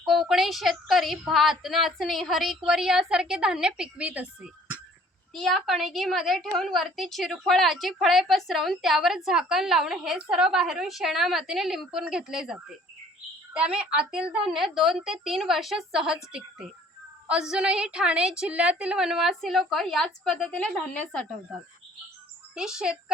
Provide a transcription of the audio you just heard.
कोकणी शेतकरी भात, नाचणी, हरिकवर यासारखे धान्य पिकवीत असे. ती या कणगीमध्ये ठेवून वरती चिरफळाची फळे पसरवून त्यावर झाकण लावून हे सर्व बाहेरून शेणामातीने लिंपून घेतले जाते. त्यामुळे आतील धान्य 2 ते 3 वर्ष सहज टिकते. अजूनही ठाणे जिल्ह्यातील वनवासी लोक याच पद्धतीने धान्य साठवतात. ही.